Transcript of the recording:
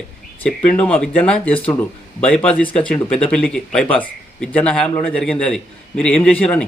చెప్పిండు మా విద్యన్న చేస్తుండు. బైపాస్ తీసుకొచ్చిండు పెద్దపల్లికి బైపాస్ విద్యన్న హయాంలోనే జరిగింది అది. మీరు ఏం చేసిరని?